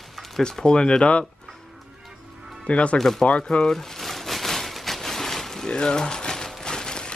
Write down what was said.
Just pulling it up. I think that's like the barcode. Yeah.